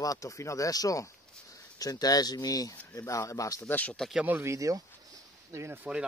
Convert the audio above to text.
Fatto fino adesso centesimi e basta. Adesso attacchiamo il video e viene fuori la.